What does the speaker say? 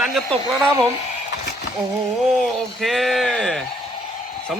จะตกแล้วนะครับผม โอ้โห โอเค